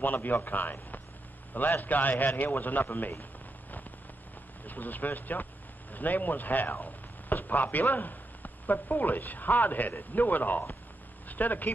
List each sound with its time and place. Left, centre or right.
0.0 s a man's voice: left
4.6 s a man's voice: left